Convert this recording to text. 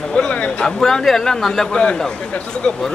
അഭിപ്രായം എല്ലാം നല്ല പോലെ ഉണ്ടാവും.